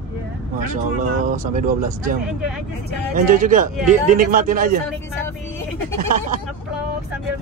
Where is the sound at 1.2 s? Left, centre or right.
Right.